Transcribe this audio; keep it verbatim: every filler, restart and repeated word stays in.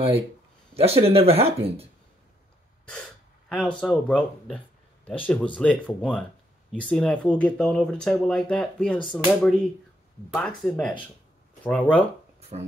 Like, that should have never happened. How so, bro? That shit was lit for one. You seen that fool get thrown over the table like that? We had a celebrity boxing match. Front row. Front.